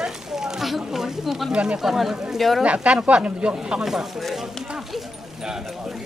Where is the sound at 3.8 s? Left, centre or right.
Centre.